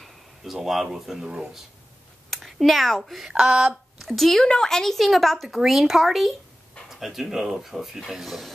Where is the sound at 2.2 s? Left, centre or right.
Centre.